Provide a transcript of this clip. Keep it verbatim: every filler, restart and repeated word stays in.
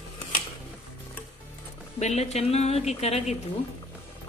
ಬೆಲ್ಲ ಚೆನ್ನಾಗಿ ಕರಗಿತು.